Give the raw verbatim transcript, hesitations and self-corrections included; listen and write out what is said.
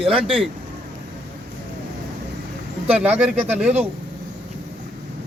ఎలాంటి ఇంత నాగరికత లేదు.